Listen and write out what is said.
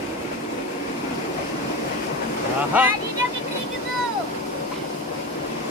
ആഹാ. കിട്ടിയിരിക്കുന്നു.